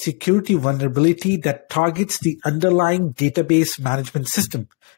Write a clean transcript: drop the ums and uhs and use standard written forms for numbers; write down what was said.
Security vulnerability that targets the underlying database management system.